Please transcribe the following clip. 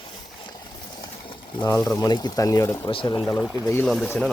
4:30 மணிக்கு தண்ணியோட ப்ரெஷர் இந்த அளவுக்கு வெயில் வந்துச்சுன்னா.